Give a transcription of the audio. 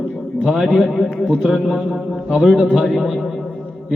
ഭാര്യ, പുത്രന്മാർ, അവരുടെ ഭാര്യമാർ.